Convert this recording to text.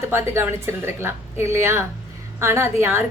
பார்த்து கவனிச்சிருந்துருக்கலாம் இல்லையா? ஆனால் அது யாருக்கு